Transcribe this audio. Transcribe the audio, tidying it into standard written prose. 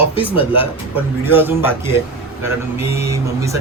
ऑफिसमधला, पण व्हिडिओ अजून बाकी आहे, कारण मी मम्मीसाठी.